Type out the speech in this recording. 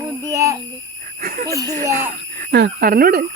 പുതിയ. ആ, പറഞ്ഞൂട്.